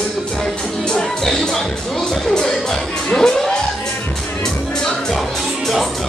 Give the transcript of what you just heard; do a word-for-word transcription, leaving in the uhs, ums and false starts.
Hey, you about to cruise? You ain't about to cruise. Go, go, go.